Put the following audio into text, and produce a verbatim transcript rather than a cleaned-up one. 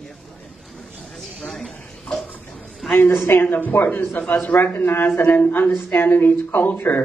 I understand the importance of us recognizing and understanding each culture.